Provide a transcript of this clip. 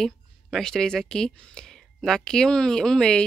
Mais três aqui. Daqui um mês.